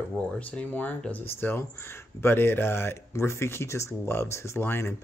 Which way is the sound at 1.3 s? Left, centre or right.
Left.